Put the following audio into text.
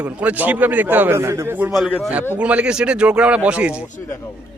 কোনো ছিপ আপনি দেখতে পাবেন না। পুকুর মালিকের। হ্যাঁ, পুকুর মালিকের সেটে জোর করে আমরা বসিয়েছি। অবশ্যই দেখাবো।